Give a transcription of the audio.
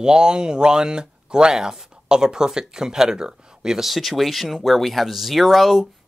Long run graph of a perfect competitor. We have a situation where we have zero